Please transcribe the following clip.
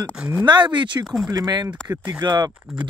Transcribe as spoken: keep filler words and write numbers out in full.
Največji kompliment, ki ti ga kdo